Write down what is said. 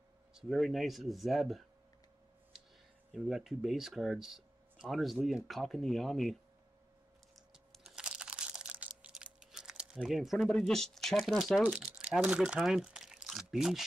It's a very nice Zeb. And we've got two base cards. Honors Lee and Kotkaniemi. Again, for anybody just checking us out, having a good time, be